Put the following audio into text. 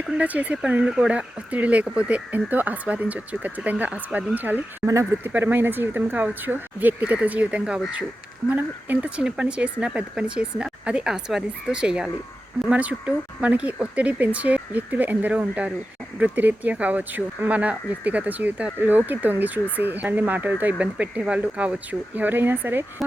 లేకుండా చేసే పనులు కూడా ఒత్తిడి లేకపోతే ఎంతో ఆస్వాదించవచ్చు, ఖచ్చితంగా ఆస్వాదించాలి. మన వృత్తిపరమైన జీవితం కావచ్చు, వ్యక్తిగత జీవితం కావచ్చు, మనం ఎంత చిన్న పని చేసినా పెద్ద పని చేసినా అది ఆస్వాదిస్తూ చేయాలి. మన చుట్టూ మనకి ఒత్తిడి పెంచే వ్యక్తులు ఎందరో ఉంటారు. వృత్తిరీత్యా కావచ్చు, మన వ్యక్తిగత జీవితాల్లోకి తొంగి చూసి అన్ని మాటలతో ఇబ్బంది పెట్టే వాళ్ళు కావచ్చు, ఎవరైనా సరే.